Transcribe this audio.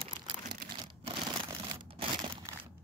(no speech)